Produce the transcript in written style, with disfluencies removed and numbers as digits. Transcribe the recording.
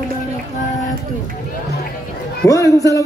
Wabarakatuh. Waalaikumsalam.